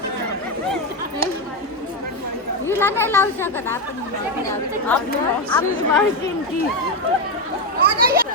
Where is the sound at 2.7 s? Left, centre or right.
Centre.